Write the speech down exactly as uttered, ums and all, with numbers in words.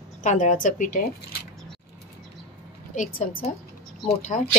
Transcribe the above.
तांदळाचं पीठ आहे, एक चमचा मोठा.